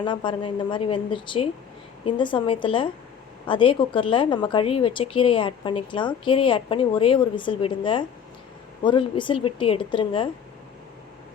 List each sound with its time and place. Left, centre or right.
0.0 s speech: centre